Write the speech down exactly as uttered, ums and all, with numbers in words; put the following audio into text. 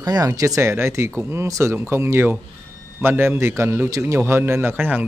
Khách hàng chia sẻ ở đây thì cũng sử dụng không nhiều. Ban đêm thì cần lưu trữ nhiều hơn nên là khách hàng.